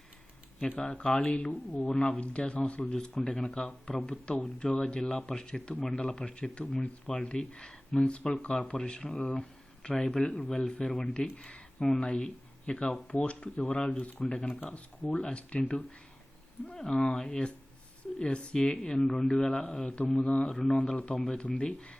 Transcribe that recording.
ఇక ఖాళీలు ఉన్న విద్యా సంస్థలు చూసుకుంటే కనుక ప్రభుత్వ ఉద్యోగ, జిల్లా పరిషత్, మండల పరిషత్, municipality, municipal corporation, tribal welfare వంటి ఉన్నాయి. ఇక పోస్ట్ వివరాలు చూసుకుంటే కనుక school assistant SA 2299.